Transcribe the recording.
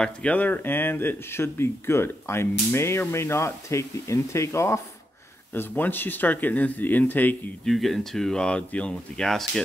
Back together, and it should be good. I may or may not take the intake off, because once you start getting into the intake, you do get into dealing with the gasket.